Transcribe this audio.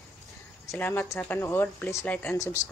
Salamat sa panood. Please like and subscribe.